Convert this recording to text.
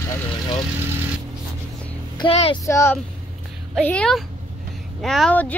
That really helps. Okay, so we're here. Now we're